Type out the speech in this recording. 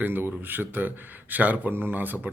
இந்த ஒரு விஷயத்த ஷேர் பண்ணணும்னு ஆசைப்பட்டேன்.